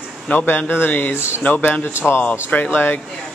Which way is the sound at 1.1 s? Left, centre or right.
Left.